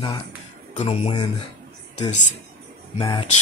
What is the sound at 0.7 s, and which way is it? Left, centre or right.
Speech, left.